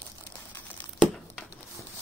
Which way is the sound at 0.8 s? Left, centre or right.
Centre.